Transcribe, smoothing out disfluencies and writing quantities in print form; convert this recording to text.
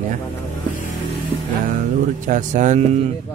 Ya. Jalur casan.